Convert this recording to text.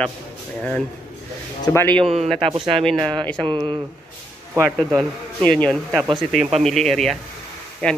Ayan. So bali yung natapos namin na isang kwarto doon, yun yun. Tapos ito yung family area. Ayan.